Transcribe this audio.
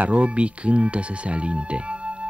Robii cântă să se alinte.